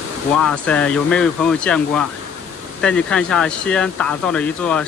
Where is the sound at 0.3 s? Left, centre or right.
Centre.